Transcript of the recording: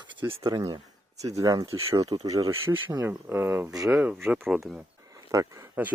В тій стороні. Ці ділянки, що тут вже розчищені, вже продані. Так, значить.